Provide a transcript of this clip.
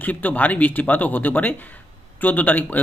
বিক্ষিপ্ত ভারী বৃষ্টিপাতও হতে পারে 14 তারিখ।